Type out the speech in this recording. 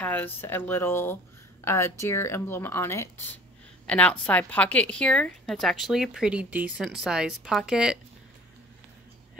Has a little deer emblem on it. An outside pocket here. That's actually a pretty decent sized pocket.